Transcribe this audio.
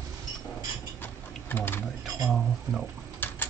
1 by 12, nope.